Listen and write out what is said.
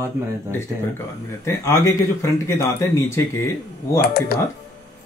में रहते हैं। डिस्टेम्पर के बाद में रहते हैं। आगे के जो फ्रंट के दांत हैं नीचे के, वो आपके दांत।